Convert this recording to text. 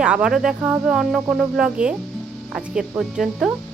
আবারও দেখা হবে অন্য কোনো ব্লগে। আজকের পর্যন্ত।